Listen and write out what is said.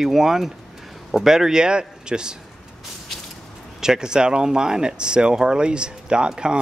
One, or better yet, just check us out online at sellharleys.com.